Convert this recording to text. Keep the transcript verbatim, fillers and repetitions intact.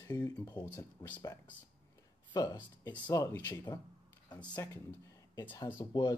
Two important respects. First, it's slightly cheaper, and second, it has the word.